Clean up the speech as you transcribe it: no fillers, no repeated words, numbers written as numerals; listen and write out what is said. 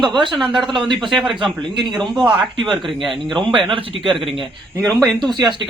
உங்க வெர்ஷன் அந்த இடத்துல வந்து இப்ப say for example இங்க நீங்க ரொம்ப ஆக்டிவா இருக்கிறீங்க, நீங்க ரொம்ப எனர்ஜெட்டிக்கா இருக்கிறீங்க, நீங்க ரொம்ப எந்தூசியாஸ்டிக்கா.